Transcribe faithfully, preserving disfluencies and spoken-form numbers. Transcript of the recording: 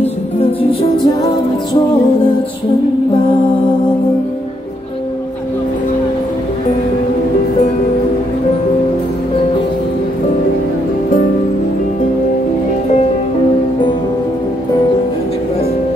和今生交错的城堡。